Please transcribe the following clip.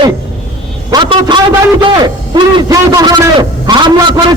গত 6 তারিখে পুলিশ যে ধরনের হামলা করে।